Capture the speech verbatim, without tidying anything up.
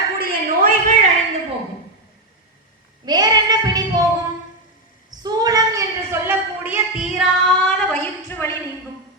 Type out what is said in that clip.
கூடிய நோய்கள் அழிந்து போகும். வேற என்ன பிணி போகும்? சூலம் என்று சொல்லக்கூடிய தீராத வயிற்று வலி நீங்கும்.